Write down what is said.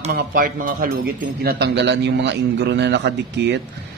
Mga part, mga kalugit, yung tinatanggalan yung mga ingrown na nakadikit.